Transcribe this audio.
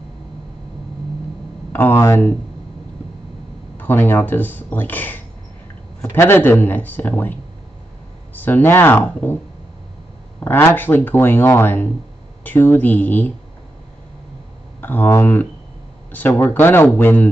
On pointing out this, like, repetitiveness in a way. So now, we're actually going on to the, so we're gonna win.